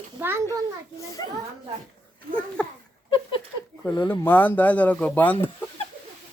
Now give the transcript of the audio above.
বান্দর নাকি না? কইলে বলে মান দেয় যারা বান্ধ।